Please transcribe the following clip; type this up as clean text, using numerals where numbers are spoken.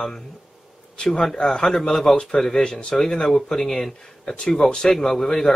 100 millivolts per division. So even though we're putting in a 2 volt signal, we've only got